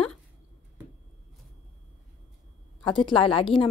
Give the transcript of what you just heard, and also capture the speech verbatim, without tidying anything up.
هتطلع العجينة.